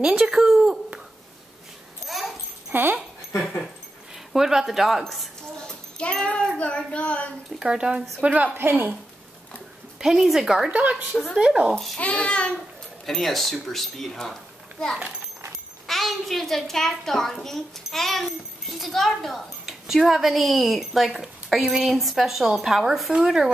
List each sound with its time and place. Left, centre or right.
0.0 s speech: centre
2.0 s dog: centre
2.7 s speech: right
4.3 s a woman's voice: centre
5.7 s speech: centre
7.5 s speech: centre
8.2 s speech: right
8.5 s a woman's voice: right
9.9 s a woman's voice: centre
10.7 s speech: right
12.0 s a child's voice: centre
13.0 s a woman's voice: centre
20.1 s a woman's voice: centre